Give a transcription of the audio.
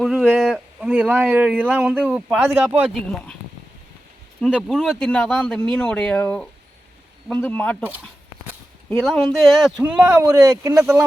புழு இதெல்லாம் வந்து பாதுகாப்பாக வச்சுக்கணும். இந்த புழுவை தின்னாதான் அந்த மீனோடைய வந்து மாட்டும். இதெல்லாம் வந்து சும்மா ஒரு கிண்ணத்தெல்லாம்.